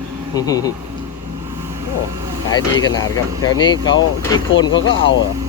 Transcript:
โอ้ขายดีขนาดครับ แถวนี้เขาขี้โคลนเขาก็เอาเหรอ